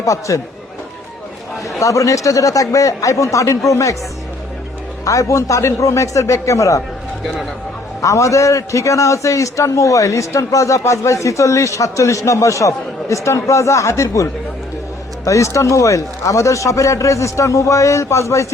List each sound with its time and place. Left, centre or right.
0.0 s a man's voice: left
1.8 s a man's voice: left
5.0 s a man's voice: left
8.0 s a man's voice: left